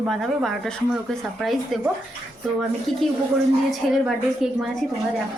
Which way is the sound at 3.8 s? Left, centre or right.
Centre.